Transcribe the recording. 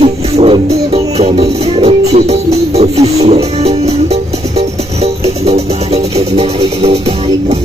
From Tommy Rocket Official.